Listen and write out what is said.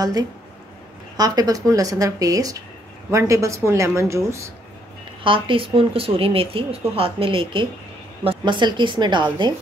डाल दें। Half table spoon लहसुन अदरक paste, 1 tablespoon lemon juice, half teaspoon कसूरी मेथी, उसको हाथ में लेके मसल के इसमें डाल दें।